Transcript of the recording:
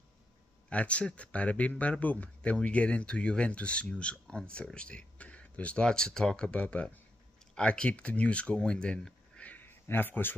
That's it. Bada bing, bada boom. Then we get into Juventus news on Thursday. There's lots to talk about, but I keep the news going then. And of course,